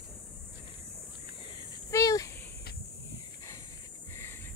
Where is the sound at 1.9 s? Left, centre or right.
Left.